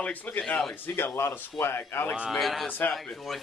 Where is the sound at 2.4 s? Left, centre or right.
Centre.